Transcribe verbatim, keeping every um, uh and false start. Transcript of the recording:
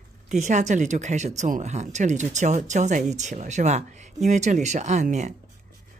底下这里就开始纵了哈，这里就交交在一起了，是吧？因为这里是暗面。